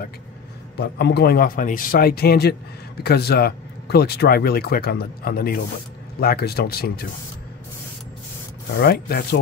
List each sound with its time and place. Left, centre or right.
0.7 s speech: left
8.8 s speech: left